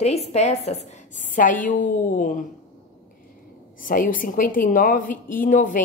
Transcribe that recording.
Três peças saiu R$ 59,90.